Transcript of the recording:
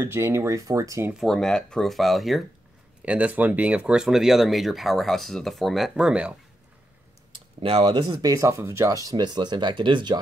January 14 format profile here, and this one being, of course, one of the other major powerhouses of the format, Mermail. Now, this is based off of Josh Smith's list. In fact, it is Josh